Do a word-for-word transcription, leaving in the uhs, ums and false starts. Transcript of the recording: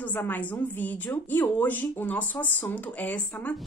A mais um vídeo e hoje o nosso assunto é esta matéria.